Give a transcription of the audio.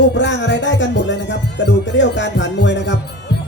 รูปร่างอะไรได้กันหมดเลยนะครับ กระดูกกระเดี่ยวการผ่านมวยนะครับ